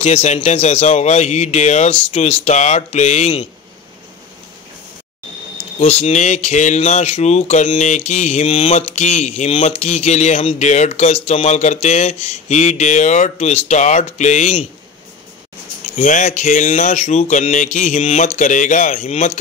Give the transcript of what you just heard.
ये सेंटेंस ऐसा होगा, he dares to start playing. उसने खेलना शुरू करने की हिम्मत की। हिम्मत की के लिए हम डेयर्ड का इस्तेमाल करते हैं। He dared to start playing. वह खेलना शुरू करने की हिम्मत करेगा। हिम्मत।